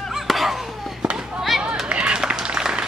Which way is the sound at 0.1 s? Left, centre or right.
Centre.